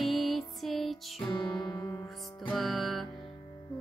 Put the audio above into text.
Чувства.